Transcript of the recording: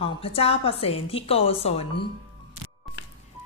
ของพระเจ้าปเสนทิโกศล